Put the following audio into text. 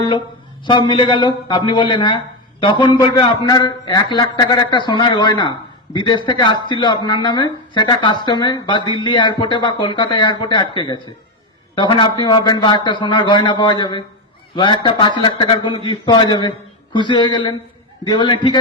বললো, সব মিলে গেল। আপনি বললেন হ্যাঁ। তখন বলবে আপনার 1 লাখ টাকার একটা সোনার গয়না বিদেশ থেকে আসছিল আপনার নামে, সেটা কাস্টমে বা দিল্লি এয়ারপোর্টে বা কলকাতা এয়ারপোর্টে আটকে গেছে। তখন আপনি ভাববেন বা একটা সোনার গয়না পাওয়া যাবে বা একটা 5 লাখ টাকার কোনো গিফট পাওয়া যাবে, খুশি হয়ে গেলেন। দিয়ে বললেন ঠিক আছে।